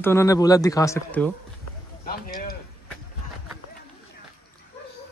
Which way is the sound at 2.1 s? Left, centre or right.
Left.